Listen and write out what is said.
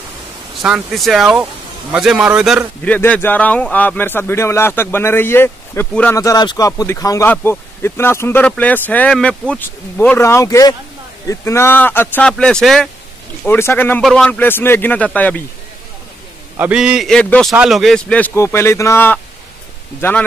शांति से आओ, मजे मारो। इधर धीरे धीरे जा रहा हूँ, आप मेरे साथ वीडियो में लास्ट तक बने रहिए। मैं पूरा नजारा इसको आपको दिखाऊंगा। आपको इतना सुंदर प्लेस है, मैं बोल रहा हूँ कि इतना अच्छा प्लेस है, उड़ीसा का नंबर 1 प्लेस में गिना जाता है। अभी 1-2 साल हो गए इस प्लेस को, पहले इतना जाना।